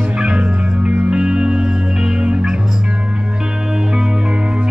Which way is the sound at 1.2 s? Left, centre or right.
Right.